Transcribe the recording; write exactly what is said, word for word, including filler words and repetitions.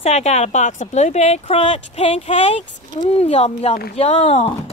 So I got a box of Blueberry Crunch pancakes. Mm, yum, yum, yum.